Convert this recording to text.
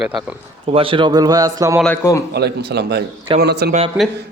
থাকুন। প্রবাসী রবিউল ভাই, আসসালামু আলাইকুম। ওয়ালাইকুম সালাম ভাই। কেমন আছেন ভাই আপনি?